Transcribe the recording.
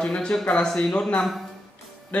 Chính là chiếc Galaxy Note 5. Đây.